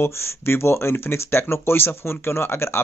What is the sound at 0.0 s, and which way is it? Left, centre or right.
Speech, left.